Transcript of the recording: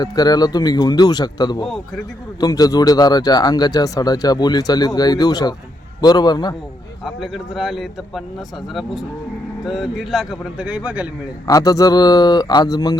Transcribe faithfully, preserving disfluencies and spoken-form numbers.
शेतकऱ्याला तुम्ही घेऊन देऊ शकतात बुवा. हो, खरेदी करू. तुमच्या जोडीदाराच्या अंगाच्या सडाच्या बोली चालीत गाई देऊ शकता, बरोबर ना? हो, आपल्याकडे जर आले तर पन्नास हजारापासून तर दीड लाखापर्यंत काही बघायला मिळेल. आता जर अं, आज मंगळ.